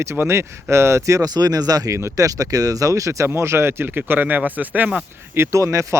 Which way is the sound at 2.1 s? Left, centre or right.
Right.